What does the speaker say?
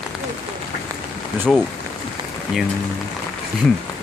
よいしょ。にゅん。